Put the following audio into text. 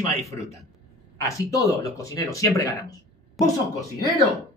Disfrutan. Así todos los cocineros siempre ganamos. ¿Vos sos cocinero?